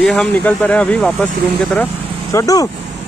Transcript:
ये हम निकल पड़े हैं अभी वापस रूम की तरफ। छोटू।